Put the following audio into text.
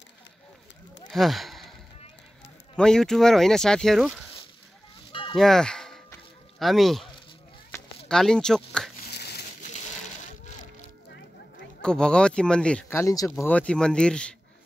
म युट्युबर होइन साथीहरू। यहाँ हामी कालिन्चोकको भगवती मन्दिर, कालिन्चोक भगवती मन्दिर।